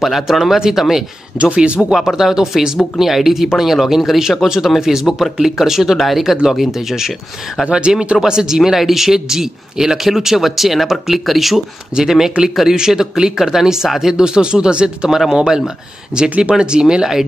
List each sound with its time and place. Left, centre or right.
0.0 s speech: centre
1.4 s speech: right
2.0 s speech: centre
7.6 s speech: right
8.2 s speech: centre
14.2 s speech: right
15.0 s speech: centre
16.3 s speech: right
16.5 s speech: right